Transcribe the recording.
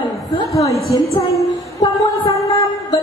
Giữa thời chiến tranh, qua muôn gian nan vẫn.